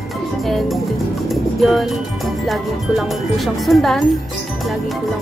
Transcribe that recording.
And yun, lagi ko lang po siyang sundan. Lagi ko lang